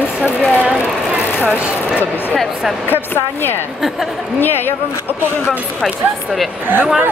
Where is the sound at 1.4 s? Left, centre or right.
Right.